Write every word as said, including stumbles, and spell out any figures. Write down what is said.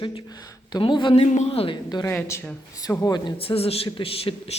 Тому вони мали, до речі, сьогодні це зашити.